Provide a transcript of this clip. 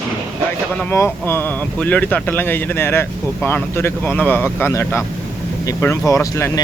Guys, അപ്പം നമ്മൾ പുല്ലൊടി തട്ടെല്ലാം കഴിഞ്ഞിട്ട് നേരെ പാണത്തൂരൊക്കെ പോകുന്ന വക്കാന്ന് കേട്ടോ. ഇപ്പോഴും ഫോറസ്റ്റിൽ തന്നെ.